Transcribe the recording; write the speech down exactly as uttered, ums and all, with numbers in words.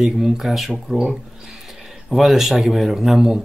Munkásokról. A vajdasági magyarok nem mondták.